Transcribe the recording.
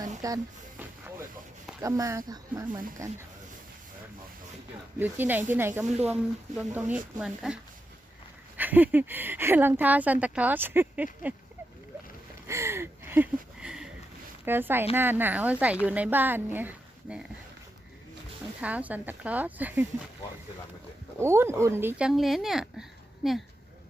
อนกัน ก็มาค่ะ มาเหมือนกัน อยู่ที่ไหนที่ไหนก็มารวมตรงนี้เหมือนกัน รองเท้าซันตาคลอส ก็ใส่หน้าหนาวใส่อยู่ในบ้านเนี่ย รองเท้าซันตาคลอส อุ่นอุ่นดีจังเลยเนี่ย เนี่ย